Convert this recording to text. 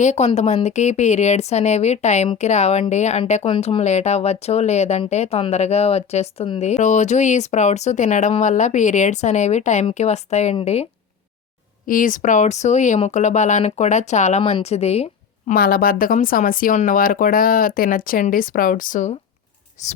కొంతమందికి పీరియడ్స్ అనేవి టైంకి రావండి, అంటే కొంచెం లేట్ అవ్వచ్చు, లేదంటే తొందరగా వచ్చేస్తుంది. రోజు ఈ స్ప్రౌట్స్ తినడం వల్ల పీరియడ్స్ అనేవి టైంకి వస్తాయండి. ఈ స్ప్రౌట్స్ ఎముకల బలానికి కూడా చాలా మంచిది. మలబద్ధకం సమస్య ఉన్నవారు కూడా తినచ్చండి స్ప్రౌట్స్.